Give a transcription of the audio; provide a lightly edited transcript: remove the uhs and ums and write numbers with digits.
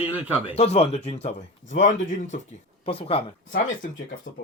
Dzielnicowej. To dzwoń do dzielnicowej. Dzwoń do dzielnicówki. Posłuchamy. Sam jestem ciekaw, co powie.